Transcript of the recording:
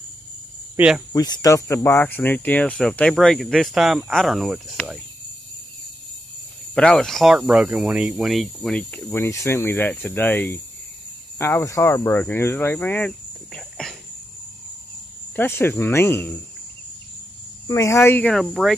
Yeah, we stuffed the box and everything else. So if they break it this time, I don't know what to say. But I was heartbroken when he sent me that today. I was heartbroken. It was like, man, that's just mean. I mean, how are you gonna break